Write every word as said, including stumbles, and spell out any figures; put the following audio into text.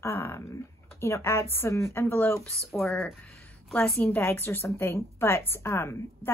um, you know, add some envelopes or glassine bags or something. But um, that.